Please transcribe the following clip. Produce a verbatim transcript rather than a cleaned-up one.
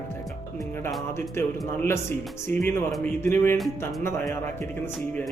എടുത്തേക്കാം. നിങ്ങളുടെ ആദ്യത്തെ ഒരു നല്ല C V. C V എന്ന് പറയുമ്പോൾ ഇതിനു വേണ്ടി തന്നെ തയ്യാറാക്കിയിരിക്കുന്ന സി വി.